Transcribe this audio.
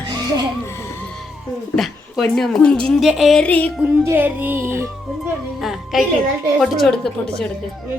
ദാ, പൊന്നു. കുഞ്ചിന്റെ ഏറി കുഞ്ചേരി. ആ, കഴിക്ക്. പൊട്ടിച്ചു കൊടുക്ക്, പൊട്ടിച്ചു കൊടുക്ക്.